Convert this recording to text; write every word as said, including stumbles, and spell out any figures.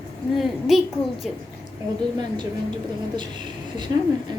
Dik olacak. Oldu bence. Bence bu daha da şişer mi?